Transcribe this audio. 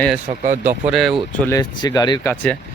সকাল দুপুরে চলে এসেছি গাড়ির কাছে।